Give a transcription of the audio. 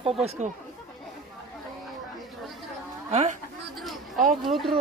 Apa bosku? Hah? Oh, bludru.